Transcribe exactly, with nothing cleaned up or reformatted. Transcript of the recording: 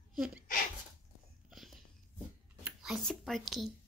Why is it barking?